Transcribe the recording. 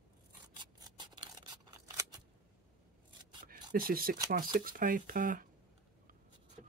This is 6x6 paper.